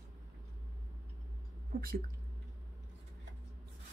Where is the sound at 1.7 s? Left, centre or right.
Right.